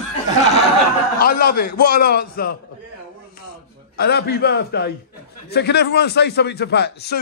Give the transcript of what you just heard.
I love it. What an answer. Yeah, what an answer. And happy birthday. So can everyone say something to Pat? Sue.